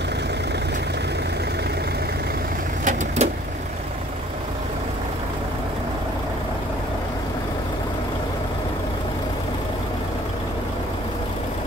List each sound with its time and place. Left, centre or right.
2.8 s vehicle: right